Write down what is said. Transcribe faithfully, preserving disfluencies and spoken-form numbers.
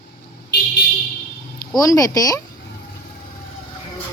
कोण भेते?